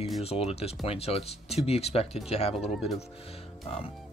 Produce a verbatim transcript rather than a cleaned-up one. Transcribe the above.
Years old at this point, so it's to be expected to have a little bit of um,